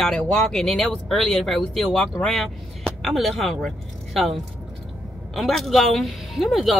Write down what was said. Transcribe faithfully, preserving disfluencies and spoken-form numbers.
All that walking, and then that was earlier. The fact we still walked around. I'm a little hungry, so I'm about to go. Let me go.